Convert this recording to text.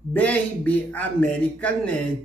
BRB America Net.